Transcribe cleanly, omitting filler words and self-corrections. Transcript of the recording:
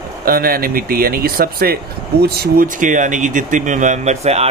Unanimity, यानी कि सबसे पूछ पूछ के, यानी कि जितने भी मेंबर्स हैं।